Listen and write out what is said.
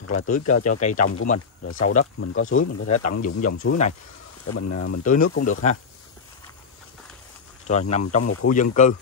Hoặc là tưới cho cây trồng của mình. Rồi sau đất mình có suối, mình có thể tận dụng dòng suối này để mình tưới nước cũng được ha. Rồi nằm trong một khu dân cư.